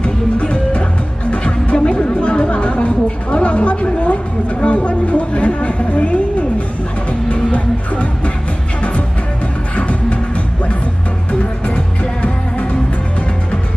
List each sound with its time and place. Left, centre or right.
0.0 s music: left
9.8 s music: left
11.6 s music: left